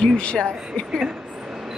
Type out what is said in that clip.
You show.